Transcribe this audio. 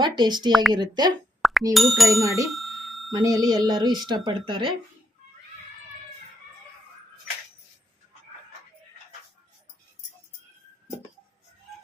ಟೇಸ್ಟಿಯಾಗಿರುತ್ತೆ. ನೀವು ಟ್ರೈ ಮಾಡಿ, ಮನೆಯಲ್ಲಿ ಎಲ್ಲರೂ ಇಷ್ಟಪಡ್ತಾರೆ.